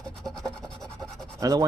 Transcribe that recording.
Otherwise,